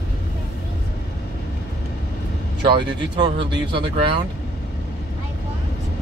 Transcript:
Charlie, did you throw her leaves on the ground? I want.